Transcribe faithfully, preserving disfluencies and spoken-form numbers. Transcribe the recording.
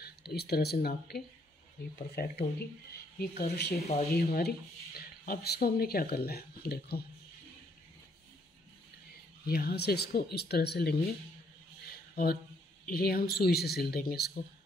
तो इस तरह से नाप के ये परफेक्ट होगी। ये कर्व शेप आ गई हमारी। अब इसको हमने क्या करना है, देखो यहाँ से इसको इस तरह से लेंगे और ये हम सुई से सिल देंगे इसको।